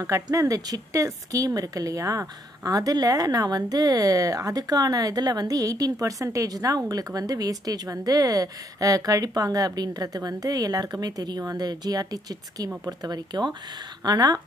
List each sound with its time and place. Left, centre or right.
0.0 s speech: right
14.0 s speech: right